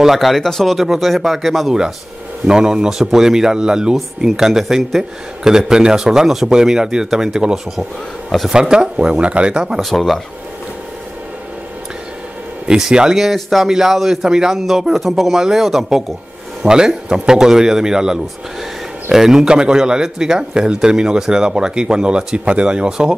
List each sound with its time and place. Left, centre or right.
0.0 s speech: centre
0.7 s speech: centre
2.4 s a man's voice: centre
9.8 s speech: centre
12.6 s a man's voice: centre